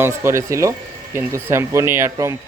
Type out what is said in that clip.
Launch করেছিল, কিন্তু Symphony atom.